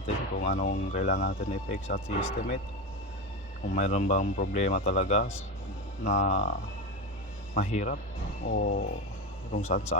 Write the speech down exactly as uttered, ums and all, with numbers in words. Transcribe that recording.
Kung anong kailangan natin i-fix at i-estimate. Kung mayroon bang problema talaga na mahirap o kung saan saan.